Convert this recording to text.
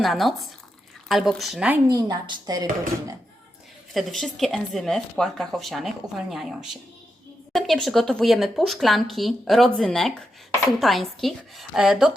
Na noc albo przynajmniej na 4 godziny. Wtedy wszystkie enzymy w płatkach owsianych uwalniają się. Następnie przygotowujemy pół szklanki rodzynek sułtańskich. Do